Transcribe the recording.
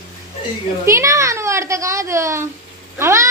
తినవా నువ్వు? వాడితో కాదు అవా.